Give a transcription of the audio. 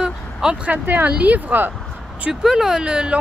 Emprunter un livre, tu peux.